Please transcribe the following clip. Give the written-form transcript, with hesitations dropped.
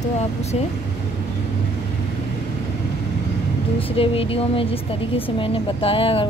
तो आप उसे दूसरे वीडियो में जिस तरीके से मैंने बताया, अगर।